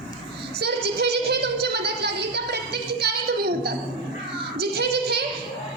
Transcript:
Sir, जिथे जिथे तुमची मदत लागली त्या प्रत्येक ठिकाणी तुम्ही होता. जिथे जिथे.